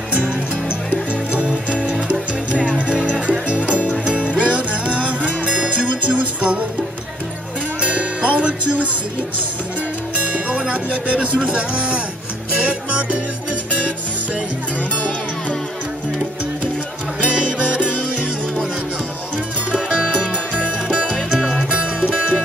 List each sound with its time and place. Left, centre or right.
0.1 s music: right
7.8 s music: right
10.2 s music: right
10.7 s speech: right
12.5 s music: right
17.2 s music: right
19.7 s music: right